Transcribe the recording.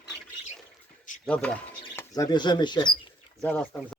Dobra, zabierzemy się zaraz tam.